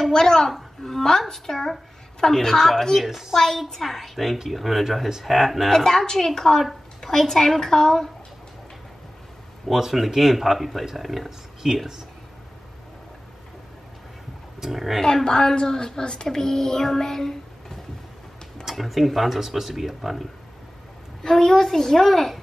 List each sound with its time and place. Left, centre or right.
0.1 s a woman's voice: left
0.5 s a woman's voice: centre
2.5 s a child's voice: centre
3.1 s speech: centre
3.3 s a child's voice: centre
5.9 s a child's voice: centre
9.7 s speech: centre
11.2 s speech: centre
14.6 s speech: centre
15.2 s a woman's voice: left
16.3 s child singing: centre
18.7 s speech: centre
21.2 s a child's voice: centre